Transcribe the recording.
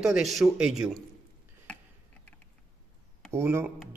De Su e Yu. 1,